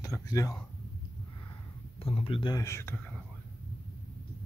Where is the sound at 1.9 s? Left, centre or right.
Left.